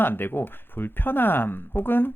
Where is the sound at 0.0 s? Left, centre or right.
Left.